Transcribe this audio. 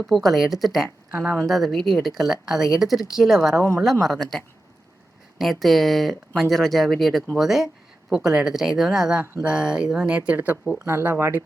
பூக்களை எடுத்துட்டேன். ஆனால் வந்து அதை வீடியோ எடுக்கலை. அதை எடுத்துகிட்டு கீழே வரவும் இல்லை, மறந்துட்டேன். நேற்று மஞ்சள் ரோஜா வீடியோ எடுக்கும்போதே பூக்களை எடுத்துட்டேன். இது வந்து அதான் அந்த இது வந்து நேற்று எடுத்த பூ நல்லா வாடி.